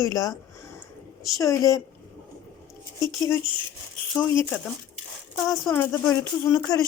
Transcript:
Suyla şöyle 2-3 su yıkadım. Daha sonra da böyle tuzunu karıştırdım.